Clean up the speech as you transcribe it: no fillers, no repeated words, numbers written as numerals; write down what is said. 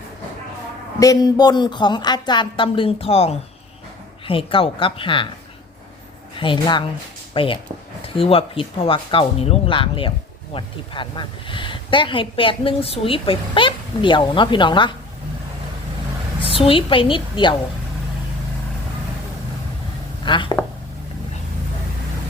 เด่นบนของอาจารย์ตำลึงทอง ให้9กับ5ให้ล่าง8ถือว่าผิดเพราะว่า9นี่ลงลางแล้วงวดที่ผ่านมา แต่ให้81สุยไปแป๊บเดียวเนาะพี่น้องเนาะสุยไปนิดเดียวอ่ะ